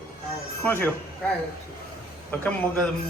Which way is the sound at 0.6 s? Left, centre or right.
Centre.